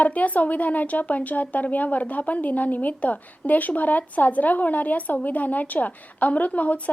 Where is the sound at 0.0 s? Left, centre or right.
Left.